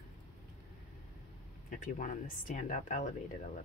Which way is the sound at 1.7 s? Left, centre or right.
Left.